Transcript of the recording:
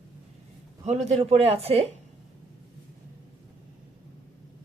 হলুদের উপরে আছে।